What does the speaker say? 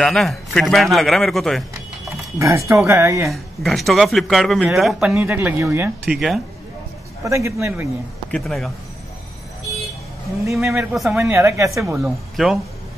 जाना है, फिटमेंट लग रहा है मेरे को तो ये। घस्टो का है ये। घस्टो का फ्लिपकार्ट पे मिलता है। पन्नी तक लगी हुई है। ठीक है। पता है कितने रुपए की है? कितने का? हिंदी में मेरे को समझ नहीं आ रहा कैसे बोलूं। क्यों?